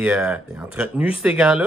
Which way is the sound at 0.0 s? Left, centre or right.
Centre.